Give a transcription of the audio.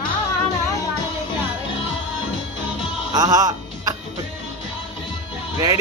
आहा। रेडी।